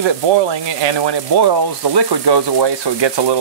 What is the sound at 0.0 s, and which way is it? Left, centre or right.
Speech, right.